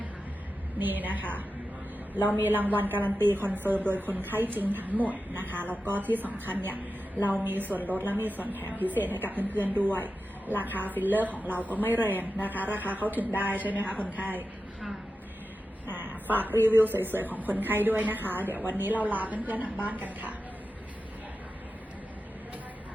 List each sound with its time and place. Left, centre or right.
0.8 s a woman's voice: right
11.7 s a woman's voice: left
11.9 s a woman's voice: right
15.9 s a sound: right
16.3 s a woman's voice: right
16.6 s speech: right
16.8 s a woman's voice: right